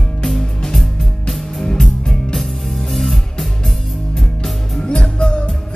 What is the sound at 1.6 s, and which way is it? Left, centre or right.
Music, centre.